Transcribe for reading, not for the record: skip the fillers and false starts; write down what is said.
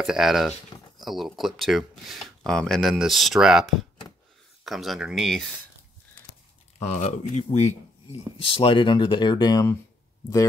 To add a little clip to. And then this strap comes underneath. We slide it under the air dam there.